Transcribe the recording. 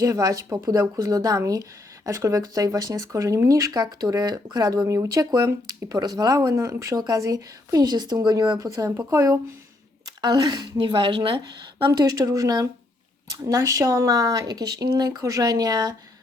Spodziewać po pudełku z lodami, aczkolwiek tutaj właśnie jest korzeń mniszka, który ukradłem i uciekły i porozwalały przy okazji. Później się z tym goniły po całym pokoju, ale nieważne. Mam tu jeszcze różne nasiona, jakieś inne korzenie.